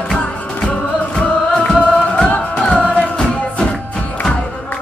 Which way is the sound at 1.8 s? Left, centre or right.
Left.